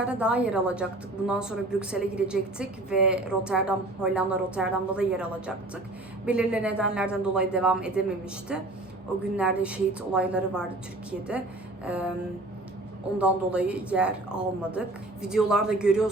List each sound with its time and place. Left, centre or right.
0.0 s a woman's voice: centre
9.4 s a woman's voice: centre
11.9 s a woman's voice: centre
13.1 s a woman's voice: centre